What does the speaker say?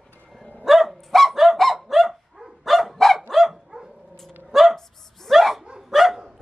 (no speech)